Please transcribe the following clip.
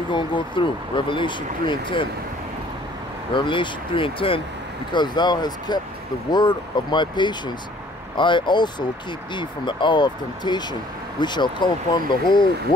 We're going to go through Revelation 3 and 10. Revelation 3 and 10, because thou hast kept the word of my patience, I also will keep thee from the hour of temptation, which shall come upon the whole